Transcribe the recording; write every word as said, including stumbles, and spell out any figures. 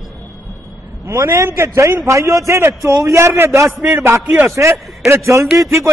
મને એમ કે જૈન ભાઈઓ છે ને, ચોવિયાર ને દસ મિનિટ બાકી હશે એટલે જલ્દીથી કોઈ.